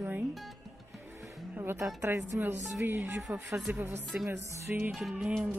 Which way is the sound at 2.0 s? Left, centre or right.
Right.